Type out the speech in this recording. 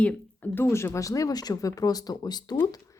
І дуже важливо, щоб ви просто ось тут.